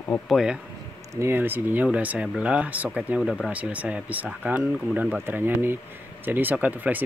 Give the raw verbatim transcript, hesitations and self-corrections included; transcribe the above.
Oppo ya. Ini L C D-nya udah saya belah, soketnya udah berhasil saya pisahkan, kemudian baterainya nih. Jadi soket fleksi.